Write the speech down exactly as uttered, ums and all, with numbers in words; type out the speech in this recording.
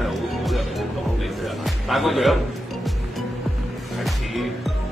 好好有明顯獨獨地嘅，但係個樣係似。